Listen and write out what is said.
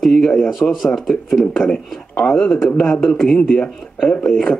Ayaa soo saartay filimkani. Caadada gabdhaha dalka Hindiya ceeb ayay ka.